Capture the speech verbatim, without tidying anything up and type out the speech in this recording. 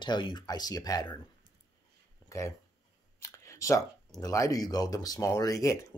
Tell you I see a pattern. Okay? So, the lighter you go, the smaller they get.